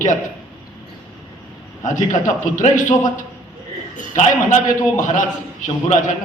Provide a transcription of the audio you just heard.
डोक्यात, अधिक आता पुत्रही सोबत. काय म्हणावे तो महाराज शंभूराजांना?